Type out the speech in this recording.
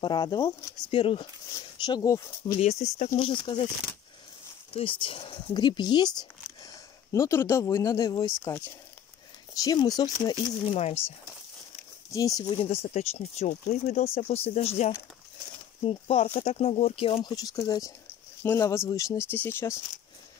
Порадовал с первых шагов в лес, если так можно сказать. То есть гриб есть, но трудовой, надо его искать. Чем мы, собственно, и занимаемся. День сегодня достаточно теплый выдался после дождя. Парка так на горке, я вам хочу сказать. Мы на возвышенности сейчас.